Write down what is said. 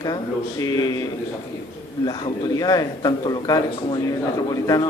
Las autoridades, tanto locales como a nivel metropolitano,